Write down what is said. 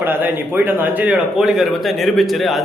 நீ போயிட்டு அந்த அஞ்சலியோட போலி கர்ப்பத்தை நிரூபிச்சிரு.